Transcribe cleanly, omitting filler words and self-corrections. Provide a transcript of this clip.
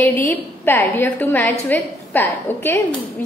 Pad. You have to match with pad. Okay.